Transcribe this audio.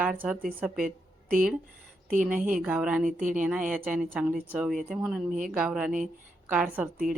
काळसर ती सफेद तीळ, ती नाही, गावरानी तीळ आहे ना, याच्याने चांगली चव येते, म्हणून मी हे गावरानी काळसर तीळ.